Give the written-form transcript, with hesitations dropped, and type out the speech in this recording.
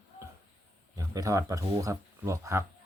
เดี๋ยวไปทอดปลาทูครับ ลวกผัก